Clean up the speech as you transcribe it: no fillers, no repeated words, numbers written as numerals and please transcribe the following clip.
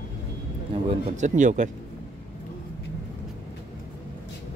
Nhà vườn còn rất nhiều cây.